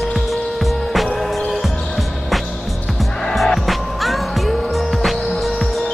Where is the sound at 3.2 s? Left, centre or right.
Centre.